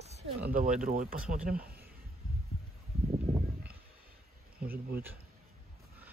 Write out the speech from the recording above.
А давай другой посмотрим. Может, будет.